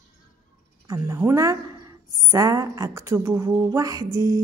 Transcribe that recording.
أما هنا سأكتبه وحدي.